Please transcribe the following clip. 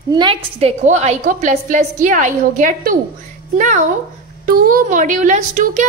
Next देखो, आई को plus plus किया, आई हो गया 2। Now 2 modulus 2 क्या